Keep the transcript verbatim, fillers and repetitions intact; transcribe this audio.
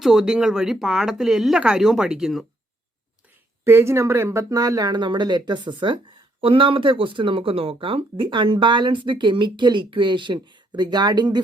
ചോദ്യങ്ങൾ വഴി പാഠത്തിലെ എല്ലാ കാര്യവും പഠിക്കുന്നു. പേജ് നമ്പർ എൺപത്തിനാലിലാണ് നമ്മുടെ ലെറ്റസസ്. ഒന്നാമത്തെ ക്വസ്റ്റ്യൻ നമുക്ക് നോക്കാം. The unbalanced chemical equation regarding the.